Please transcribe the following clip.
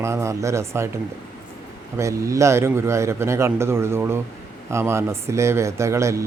നല്ല രസമായിട്ടുണ്ട്. അപ്പോൾ എല്ലാവരും ഗുരുവായൂരപ്പനെ കണ്ട് തൊഴുതോളൂ. ആ മനസ്സിലെ വ്യഥകളെല്ലാം.